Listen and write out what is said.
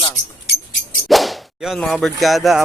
Lang. Yon mga birdkada.